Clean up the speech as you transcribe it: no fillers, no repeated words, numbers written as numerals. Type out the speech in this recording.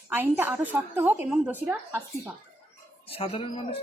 আইনটা আরও শক্ত হোক এবং দোষীরা শাস্তি পাক। সাধারণ মানুষ।